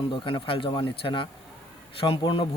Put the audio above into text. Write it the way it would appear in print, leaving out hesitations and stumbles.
ওখানে ফাইল জমা নিচ্ছে না, সম্পূর্ণ।